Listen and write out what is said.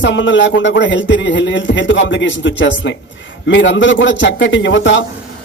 సంబంధం లేకుండా కూడా హెల్త్ కాంప్లికేషన్స్ వచ్చేస్తున్నాయి. మీరందరూ కూడా చక్కటి యువత.